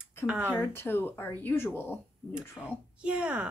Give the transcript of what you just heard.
Compared to our usual neutral. Yeah.